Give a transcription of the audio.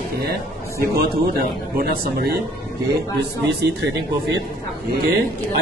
Okay, we go to the bonus summary. Okay. We see trading profit. Okay.